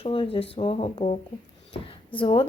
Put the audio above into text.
Зі свого боку. Зводили.